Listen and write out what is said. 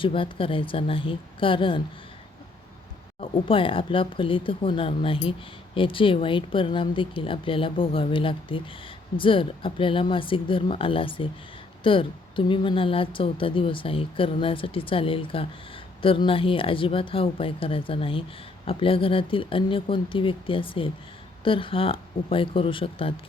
अजिबात करायचा नाही, कारण हा उपाय आपला फलित होणार नाही. याचे वाईट परिणाम देखील आपल्याला भोगावे लागतील. जर आपल्याला मासिक धर्म आला असेल तर तुम्ही म्हणाल आज चौथा दिवस आहे, करण्यासाठी चालेल का? तर नाही, अजिबात हा उपाय करायचा नाही. आपल्या घरातील अन्य कोणती व्यक्ती असेल तर हा उपाय करू शकतात.